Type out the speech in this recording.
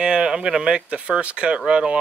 And I'm going to make the first cut right along.